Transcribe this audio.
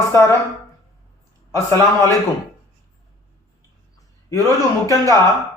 నమస్కారం, అస్సలాము అలైకుం. ఈరోజు ముఖ్యంగా